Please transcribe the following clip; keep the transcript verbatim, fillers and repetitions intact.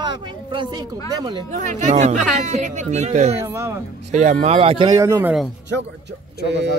Francisco, démosle. No, se llamaba. Se llamaba, ¿quién le dio el número? Choco, Choco. Choco.